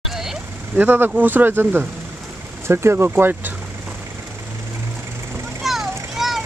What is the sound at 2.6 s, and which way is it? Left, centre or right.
Speech, right.